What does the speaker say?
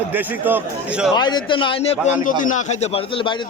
দেশি তো বাইরেতে না এনে কম যদি না খাইতে পারে তাহলে বাইরে।